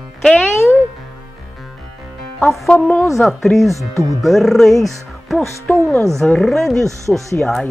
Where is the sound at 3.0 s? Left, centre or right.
Centre.